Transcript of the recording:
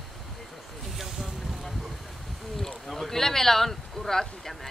Niin. Kyllä meillä on urat, mitä mä.